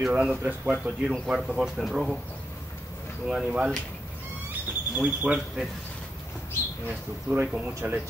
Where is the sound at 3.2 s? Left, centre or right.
Centre.